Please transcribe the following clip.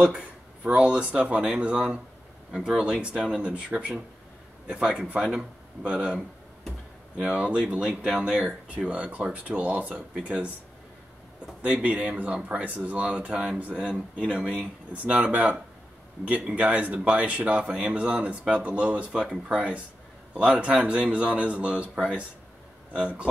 Look for all this stuff on Amazon and throw links down in the description if I can find them. But you know, I'll leave a link down there to Clark's Tool also, because they beat Amazon prices a lot of times, and you know me, it's not about getting guys to buy shit off of Amazon, it's about the lowest fucking price. A lot of times Amazon is the lowest price.